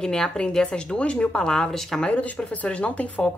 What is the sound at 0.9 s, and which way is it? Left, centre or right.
A woman's voice, left.